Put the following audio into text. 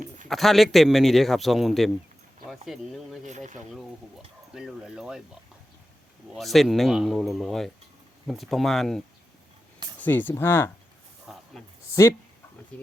ถ้าเหล็กเต็มแบบนี้เด้ครับ 2 หุนเต็ม เพราะเส้นหนึ่งมันสิได้ 2 โลพุ้นบ่ มันโลละ 100 บ่ เส้นหนึ่งโลละ 100 มันสิประมาณ 45 ครับ มัน 10 มันสิม